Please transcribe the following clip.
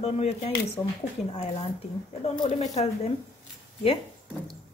Don't know, you can use some cooking oil and thing. You don't know the methods them. Yeah.